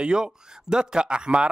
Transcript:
Dadka Axmaar.